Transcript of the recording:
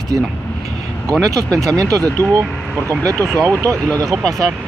Destino. Con estos pensamientos detuvo por completo su auto y lo dejó pasar.